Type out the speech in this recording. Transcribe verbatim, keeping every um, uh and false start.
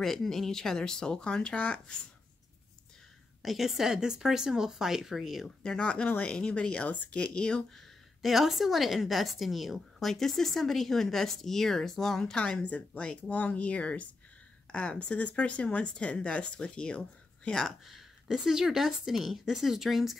Written in each other's soul contracts. Like I said, this person will fight for you. They're not gonna let anybody else get you. They also want to invest in you. Like, this is somebody who invests years, long times, of like long years. Um, so this person wants to invest with you. Yeah. This is your destiny. This is dreams.